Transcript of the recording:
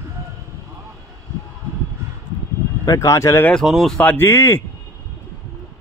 भाई कहाँ चले गए सोनू उस्ताद जी?